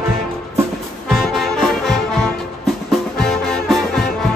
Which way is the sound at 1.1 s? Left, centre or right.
Centre.